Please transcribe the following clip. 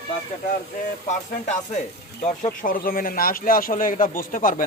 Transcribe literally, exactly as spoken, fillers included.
বাচ্চাটার যে পার্সেন্ট আছে, দর্শক সরজমিনে না আসলে আসলে এটা বুঝতে পারবে।